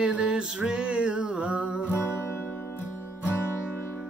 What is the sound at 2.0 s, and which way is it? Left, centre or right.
Music, left.